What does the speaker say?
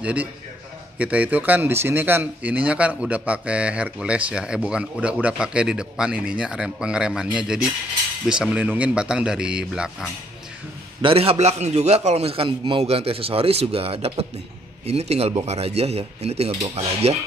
Jadi kita itu kan di sini kan ininya kan udah pakai Hercules ya, bukan, udah pakai di depan ininya rem pengeremannya, jadi bisa melindungi batang dari belakang. Dari hub belakang juga kalau misalkan mau ganti aksesoris juga dapat nih. Ini tinggal bongkar aja ya, ini tinggal bongkar aja.